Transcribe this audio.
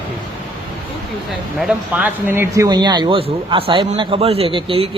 શું થયું સાહેબ? મેડમ, 5 મિનિટથી હું અહીંયા આવ્યો છું. આ સાહેબ, મને ખબર છે કે કેવી.